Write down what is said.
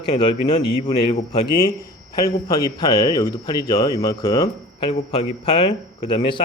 넓이는 2분의 1 곱하기 8 곱하기 8, 여기도 8이죠. 이만큼 8 곱하기 8, 그 다음에.